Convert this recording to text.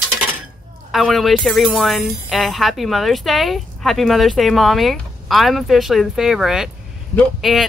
I want to wish everyone a happy Mother's Day. Happy Mother's Day, Mommy. I'm officially the favorite. Nope. And